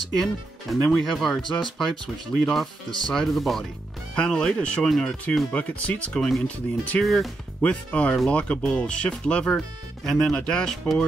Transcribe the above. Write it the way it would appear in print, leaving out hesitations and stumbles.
In, and then we have our exhaust pipes which lead off the side of the body. Panel 8 is showing our two bucket seats going into the interior with our lockable shift lever, and then a dashboard.